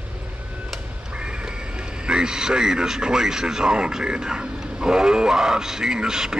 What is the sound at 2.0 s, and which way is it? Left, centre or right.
Speech, centre.